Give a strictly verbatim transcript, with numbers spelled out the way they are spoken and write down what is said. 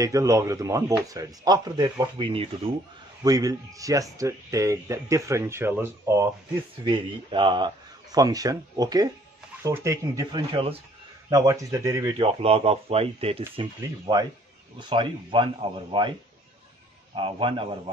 Take the logarithm on both sides. After that, what we need to do, we will just take the differentials of this very uh, function. Okay, so taking differentials, now what is the derivative of log of y? That is simply y, sorry, one over y, uh, one over y.